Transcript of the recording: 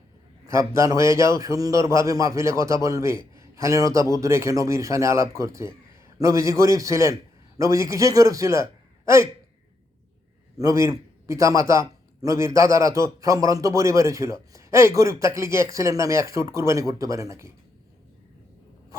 সাবধান হয়ে যাও, সুন্দরভাবে মাহফিলে কথা বলবে, শালীনতা বোধ রেখে নবীর শানে আলাপ করতে। নবীজি গরিব ছিলেন, নবীজি কিসে গরিব ছিল? এই নবীর পিতামাতা, নবীর দাদারা তো সম্ভ্রান্ত পরিবারে ছিল। এই গরিব থাকলে কি এক ছেলের নামে 100 উট কুরবানি করতে পারে নাকি?